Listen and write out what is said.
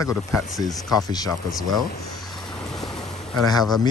I go to Patsy's coffee shop as well. And I have a